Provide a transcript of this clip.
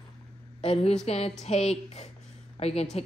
And who's going to take, are you going to take